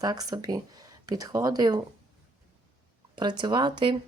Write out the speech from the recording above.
Так собі підходив працювати.